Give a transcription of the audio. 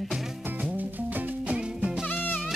(no speech)